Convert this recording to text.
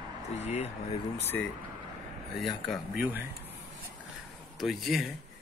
तो ये हमारे रूम से यहाँ का व्यू है। तो ये है।